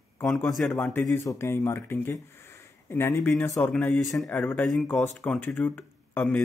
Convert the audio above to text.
कौन कौन से एडवांटेजेस होते हैं ई मार्केटिंग के? In any business organization, advertising cost constitute a